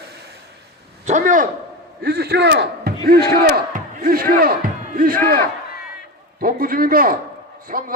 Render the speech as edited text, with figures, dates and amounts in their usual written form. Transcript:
전면 이직시켜라! 이직시켜라! 이직시켜라! 이직시켜라! 동구 주민과 3,